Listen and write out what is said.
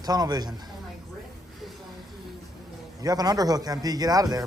Tunnel vision. You have an underhook, MP. Get out of there,